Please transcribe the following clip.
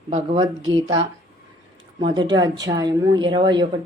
భగవద్గీత మొదటి అధ్యాయము 21.